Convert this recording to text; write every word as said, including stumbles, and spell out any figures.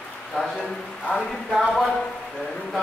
Sasen anigin kapat.